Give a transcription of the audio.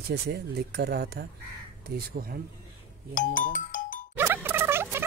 पीछे से लीक कर रहा था, तो इसको हम, ये हमारा।